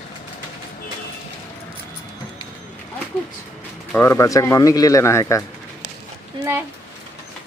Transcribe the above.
और कुछ? और बच्चे की मम्मी के लिए लेना है क्या? नहीं।